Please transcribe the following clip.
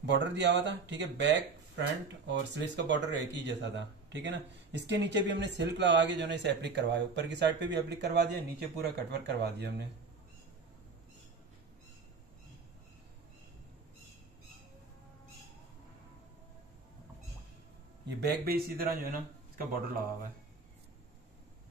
Border दिया हुआ था, ठीक है। बैक फ्रंट और स्लीव्स का बॉर्डर एक ही जैसा था, ठीक है ना। इसके नीचे भी हमने सिल्क लगा के जो है इसे एप्लिक करवाया, ऊपर की साइड पे भी एप्लिक करवा दिया, नीचे पूरा कटवर्क करवा दिया हमने। ये बैक भी इसी तरह जो है ना इसका बॉर्डर लगा हुआ है।